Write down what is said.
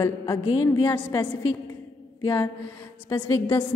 Again we are specific the.